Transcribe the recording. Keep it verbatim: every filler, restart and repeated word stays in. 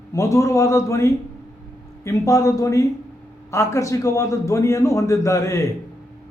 ಮಧುರವಾದ ಧ್ವನಿ, ಇಂಪಾದ ಧ್ವನಿ, ಆಕರ್ಷಕವಾದ ಧ್ವನಿಯನ್ನು ಹೊಂದಿದ್ದಾರೆ.